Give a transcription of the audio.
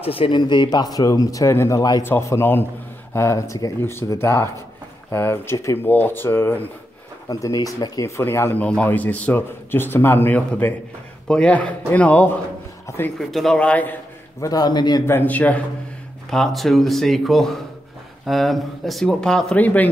Practicing in the bathroom, turning the light off and on to get used to the dark, dripping water and Denise making funny animal noises, so just to man me up a bit. But yeah, in all, I think we've done all right. We've had our mini adventure, part 2, the sequel. Let's see what part 3 brings.